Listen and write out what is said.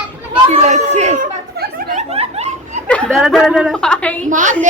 কি লাগছে? দাঁড়া দাঁড়া দাঁড়া। মা।